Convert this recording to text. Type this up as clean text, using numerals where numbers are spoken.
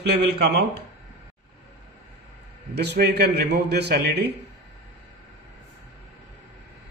Display will come out. This way you can remove this LED.